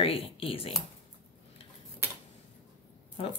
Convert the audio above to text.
Very easy. Oh,